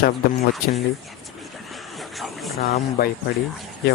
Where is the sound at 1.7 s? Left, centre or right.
Centre.